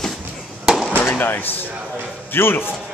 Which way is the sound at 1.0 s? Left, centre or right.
Left.